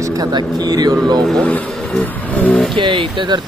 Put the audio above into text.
Κατά κύριο λόγο. Και η τέταρτη.